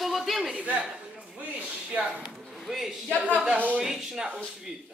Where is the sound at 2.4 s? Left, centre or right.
Centre.